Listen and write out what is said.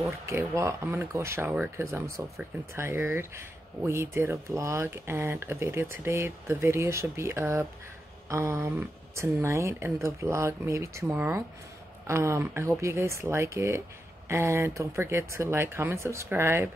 Porque, well, I'm gonna go shower because I'm so freaking tired. We did a vlog and a video today. The video should be up tonight and the vlog maybe tomorrow. I hope you guys like it, and don't forget to like, comment, subscribe.